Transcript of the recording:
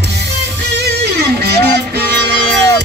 (no speech)